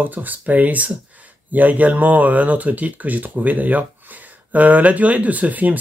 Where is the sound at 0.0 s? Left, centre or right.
Right.